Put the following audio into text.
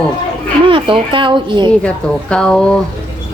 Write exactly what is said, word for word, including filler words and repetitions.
มาโตเก่าอีก นี่จะโตเก่า